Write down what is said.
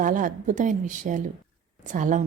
చాలా అద్భుతమైన విషయాలు చాలా.